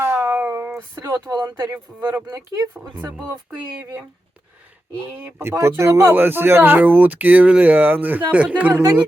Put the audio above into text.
сльот волонтерів-виробників. Це було в Києві. І побачила подивилась, як живуть київляни. Да, подивилась. Круто.